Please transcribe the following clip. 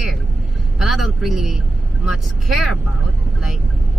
But I don't really much care about, like.